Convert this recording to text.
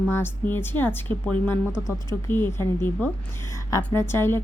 মাছ নিয়েছি আজকে পরিমাণ মতো ততটুকুই এখানে দিব। আপনারা চাইলে।